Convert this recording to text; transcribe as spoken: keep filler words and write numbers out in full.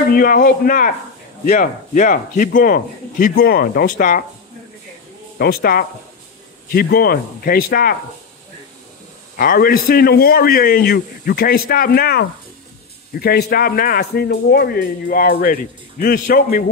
You, I hope not. Yeah, yeah. Keep going. Keep going. Don't stop. Don't stop. Keep going. You can't stop. I already seen the warrior in you. You can't stop now. You can't stop now. I seen the warrior in you already. You done showed me who.